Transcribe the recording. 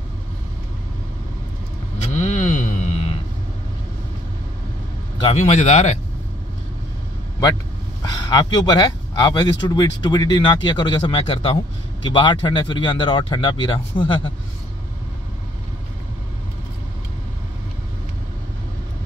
काफ़ी मज़ेदार है, बट आपके ऊपर है, आप ऐसी स्टूपिडिटी ना किया करो जैसा मैं करता हूँ कि बाहर ठंड है फिर भी अंदर और ठंडा पी रहा हूँ।